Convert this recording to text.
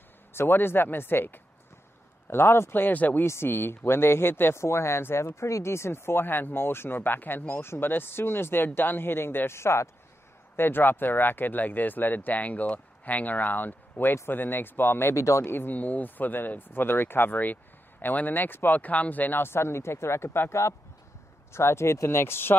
So what is that mistake? A lot of players that we see, when they hit their forehands, they have a pretty decent forehand motion or backhand motion, but as soon as they're done hitting their shot, they drop their racket like this, let it dangle, hang around, wait for the next ball, maybe don't even move for the recovery. And when the next ball comes, they now suddenly take the racket back up, try to hit the next shot.